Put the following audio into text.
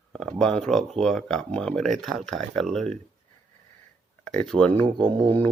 บางครอบครัวกลับมาไม่ได้ทักทายกันเลย ไอ้ส่วนนู้นก็มุมนู้น